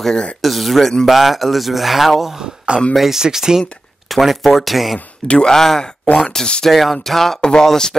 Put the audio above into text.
Okay, great. This was written by Elizabeth Howell on May 16th, 2014. Do I want to stay on top of all the